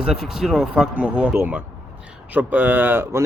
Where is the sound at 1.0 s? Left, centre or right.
Centre.